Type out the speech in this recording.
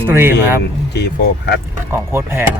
Stream ครับ G4 Plus กล่องโคตรแพง